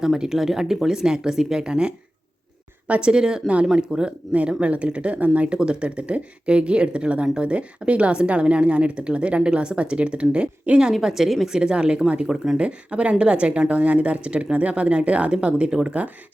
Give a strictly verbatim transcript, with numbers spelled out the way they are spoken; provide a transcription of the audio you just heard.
പറ്റിയിട്ടുള്ള ഒരു അടിപൊളി സ്നാക്ക് റെസിപ്പി ആയിട്ടാണ്. പച്ചരി ഒരു നാല് മണിക്കൂർ നേരം വെള്ളത്തിലിട്ടിട്ട് നന്നായിട്ട് കുതിർത്തെടുത്തിട്ട് കഴുകി എടുത്തിട്ടുള്ളതാണ് കേട്ടോ ഇത്. അപ്പോൾ ഈ ഗ്ലാസിന്റെ അളവിനാണ് ഞാൻ എടുത്തിട്ടുള്ളത്. രണ്ട് ഗ്ലാസ് പച്ചരി എടുത്തിട്ടുണ്ട്. ഇനി ഞാൻ ഈ പച്ചരി മിക്സിയുടെ ജാറിലേക്ക് മാറ്റി കൊടുക്കുന്നുണ്ട്. അപ്പോൾ രണ്ട് ബാച്ചായിട്ടാണ് കേട്ടോ ഞാനിത് അരച്ചിട്ടെടുക്കുന്നത്. അപ്പോൾ അതിനായിട്ട് ആദ്യം പകുതി ഇട്ട് കൊടുക്കുക.